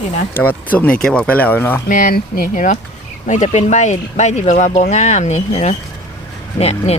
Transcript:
นี่นะ แต่ว่าซุปนี่เก็บออกไปแล้วเนาะ แมนนี่เห็นปะมันจะเป็นใบที่แบบว่าบ่งามนี่เห็นไหมเนี่ย